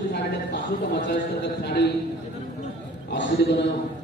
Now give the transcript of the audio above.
खिलाड़ी काफी कम अच्छा स्तर का खिलाड़ी। असुविधा।